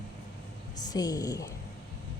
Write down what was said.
4